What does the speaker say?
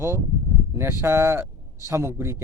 নেশা সামগ্রী।